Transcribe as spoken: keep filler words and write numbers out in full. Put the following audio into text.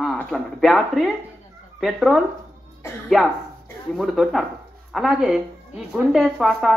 అట్లా అన్నట్టు battery, petrol, gas ఈ మూడు తోటి నడుపుతుంది. అలాగే ఈ గుండె శ్వాస.